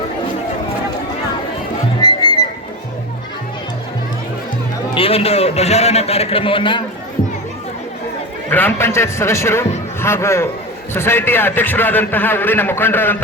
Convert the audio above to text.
ಈ ಒಂದು ಧ್ವಜಾರೋಹಣ ಕಾರ್ಯಕ್ರಮವನ್ನ ಗ್ರಾಮ ಪಂಚಾಯತ್ ಸದಸ್ಯರು ಹಾಗೂ ಸೊಸೈಟಿಯ ಅಧ್ಯಕ್ಷರಾದಂತಹ, ಊರಿನ ಮುಖಂಡರಾದಂತಹ.